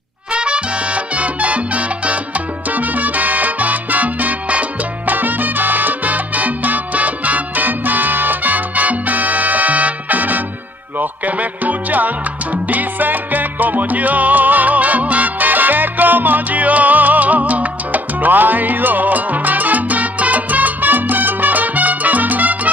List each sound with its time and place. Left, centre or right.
0.3 s salsa music: right
11.0 s music: right
12.6 s salsa music: right